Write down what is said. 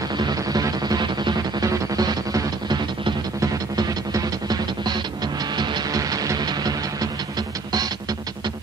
(no speech)